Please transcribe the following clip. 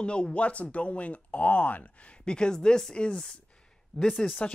Know what's going on, because this is such